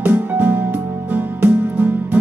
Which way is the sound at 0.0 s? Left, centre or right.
Right.